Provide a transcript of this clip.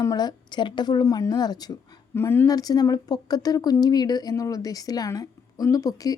നമ്മൾ ചിരട്ട ഫുള്ള് മണ്ണ് നിറച്ചു. മണ്ണ് നിറച്ച് നമ്മൾ പൊക്കത്തൊരു കുഞ്ഞു വീട് എന്നുള്ള ഉദ്ദേശത്തിലാണ് ഒന്ന് പൊക്കി.